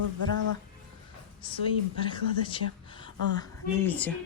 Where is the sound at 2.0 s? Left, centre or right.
Centre.